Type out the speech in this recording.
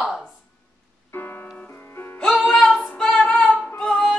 Who else but a